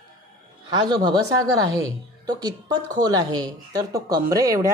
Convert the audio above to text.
हा जो भवसागर आहे तो कितपत खोल आहे, तर तो कमरे एवढ्या.